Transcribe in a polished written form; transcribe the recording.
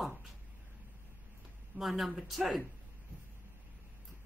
My number two.